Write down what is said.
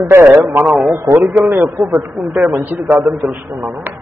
అంటే మనం కోరికల్ని ఎక్కువ పెట్టుకుంటే మంచిది కాదని తెలుసుకున్నాను.